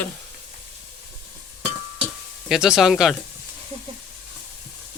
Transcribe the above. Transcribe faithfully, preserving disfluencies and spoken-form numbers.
याचं सांग काढ.